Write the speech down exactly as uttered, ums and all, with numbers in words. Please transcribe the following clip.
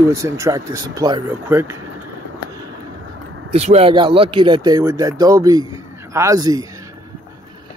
What's in Tractor Supply real quick. This way I got lucky that day with that Dobie Ozzy.